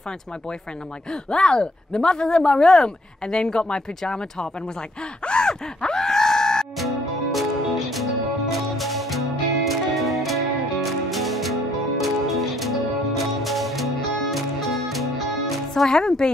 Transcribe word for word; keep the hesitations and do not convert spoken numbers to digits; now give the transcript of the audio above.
Phone to my boyfriend. I'm like, wow, the moth is in my room. And then got my pajama top and was like, ah, ah. So I haven't been